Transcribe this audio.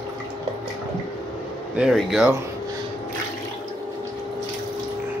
There you go.